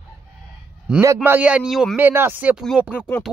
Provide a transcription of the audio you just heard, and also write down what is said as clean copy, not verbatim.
Nèg Maryani yo menase pou yo pran kontwòl.